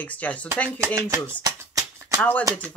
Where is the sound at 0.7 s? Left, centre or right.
Right.